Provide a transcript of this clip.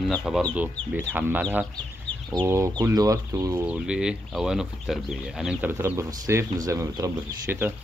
فبرضه بيتحملها. وكل وقت وليه أوانه في التربية، يعني انت بتربي في الصيف مش زي ما بتربي في الشتاء.